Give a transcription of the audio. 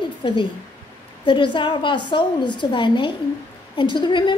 For thee. The desire of our soul is to thy name, and to the remembrance.